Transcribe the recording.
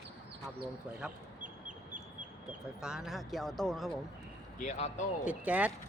ภาพรวมสวยครับ จบไฟฟ้านะฮะ เกียร์ออโต้นะครับผม เกียร์ออโต้ ติดแก๊ส